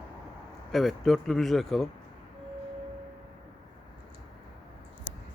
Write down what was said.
Evet, dörtlümüzü yakalım.